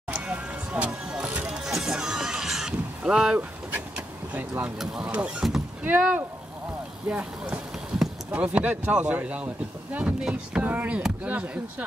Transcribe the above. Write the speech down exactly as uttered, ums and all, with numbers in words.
Hello? Ain't landing like that. Yo! Yeah. Well, if you don't tell us, Borrow his helmet. Then me, Stan, Where is it? Zach and Sam.